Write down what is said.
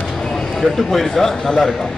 கெட்டு போயிருக்கா, நல்லா இருக்கா?